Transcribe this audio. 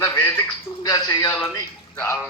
Vedic school గా చేయాలని.